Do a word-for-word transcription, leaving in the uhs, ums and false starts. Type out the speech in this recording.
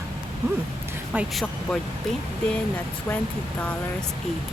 Hmm. May chalkboard paint din na twenty dollars eighty.